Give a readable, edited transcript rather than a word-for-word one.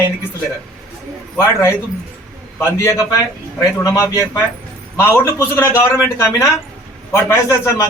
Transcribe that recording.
ఎందుకు ఇస్తలేరు? వాడు రైతు బంద్ చేయకపోయా, రైతు రుణమాఫీ చేయకపోయా, మా ఓట్లు పుసుకున్న గవర్నమెంట్ కమ్మినా వాడు పైసలు సార్. మాకు.